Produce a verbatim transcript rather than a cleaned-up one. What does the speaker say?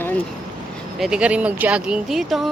Pwede ka rin mag-jogging dito.